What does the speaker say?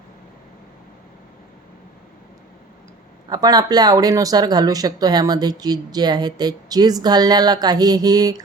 आपण आपल्या आवडीनुसार घालू शकतो. ह्यामध्ये चीज जे आहे ते चीज घालण्याला काहीही.